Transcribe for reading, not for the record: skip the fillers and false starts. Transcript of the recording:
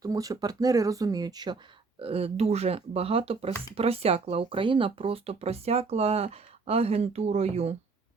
Тому що партнери розуміють, що дуже багато просякла Україна, просто просякла агентурою.